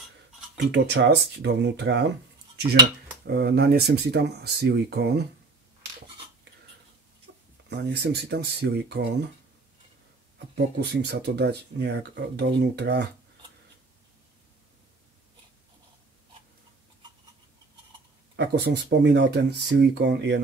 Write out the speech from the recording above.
túto časť dovnútra, čiže naniesem si tam silikón. Naniesem si tam silikón a pokúsim sa to dať nejak dovnútra. Ako som spomínal, ten silikón je